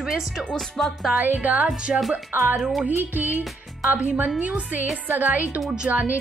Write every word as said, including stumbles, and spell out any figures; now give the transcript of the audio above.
Twist उस वक्त आएगा जब आरोही की अभिमन्यु से सगाई टूट जाने।